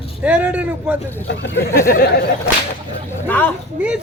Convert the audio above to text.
தேரடுன்னு வந்தது. நீ.